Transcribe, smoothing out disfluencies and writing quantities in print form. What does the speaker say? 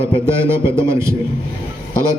పెద్ద ఆయన, పెద్ద మనిషి. అలా.